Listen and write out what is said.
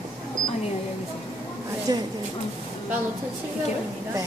아니요, 여기서. 아, 네. 15,700원입니다. 네.